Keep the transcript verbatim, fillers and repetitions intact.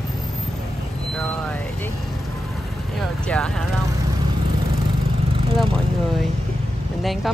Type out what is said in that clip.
Rồi đi. Đi vào chợ Hạ Long. Hello mọi người, mình đang có.